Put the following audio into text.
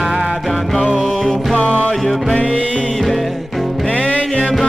I done more for you, baby, than your